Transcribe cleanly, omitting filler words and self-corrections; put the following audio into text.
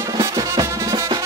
(no speech)